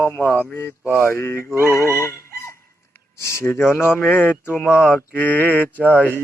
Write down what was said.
আমি পাই গো, সে জনমে তোমাকে চাই।